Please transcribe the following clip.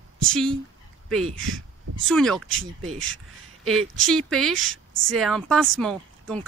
Csípés. Szúnyogcsípés. Et csípés, c'est un pincement. Donc